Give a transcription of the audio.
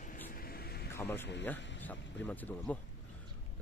Kamal songenga, sakbri mancha dongamo.